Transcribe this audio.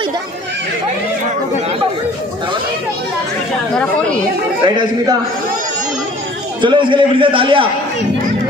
मेरा फोन ही है। राइट अस्मिता, चलो इसके लिए फिर से तालियां।